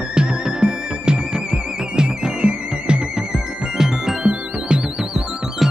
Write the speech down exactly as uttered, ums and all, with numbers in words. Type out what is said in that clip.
(no speech)